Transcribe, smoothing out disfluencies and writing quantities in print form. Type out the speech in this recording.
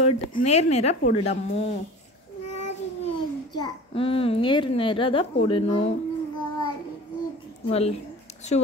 நேர் நேராக போடுடாமோ. நேர் நேராக தான் போடணும். வல்.